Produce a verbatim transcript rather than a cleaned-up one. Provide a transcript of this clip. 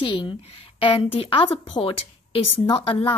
And the other port is not allowed.